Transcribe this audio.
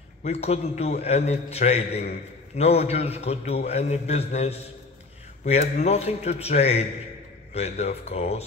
We couldn't do any trading. No Jews could do any business. We had nothing to trade with, of course.